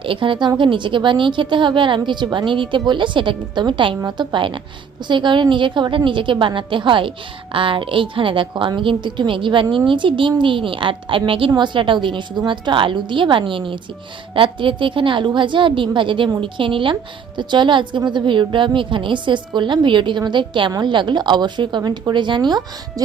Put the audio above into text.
এখানে তো আমাকে নিজেকে বানিয়ে খেতে হবে, আর আমি কিছু বানিয়ে দিতে বললে সেটা কিন্তু আমি টাইম মতো পাই না, তো সেই কারণে নিজের খাবারটা নিজেকে বানাতে হয়। আর এইখানে দেখো আমি কিন্তু একটু ম্যাগি বানিয়ে নিয়েছি, ডিম দিইনি আর ম্যাগির মশলাটাও দিইনি, শুধুমাত্র আলু দিয়ে বানিয়ে নিয়েছি। রাত্রিতে এখানে আলু ভাজা আর ডিম ভাজা দিয়ে মুড়ি খেয়ে নিলাম। তো চলো আজকের মতো ভিডিওটা আমি এখানেই শেষ করলাম। ভিডিওটি তোমাদের কেমন লাগলো অবশ্যই কমেন্ট করে জানিও।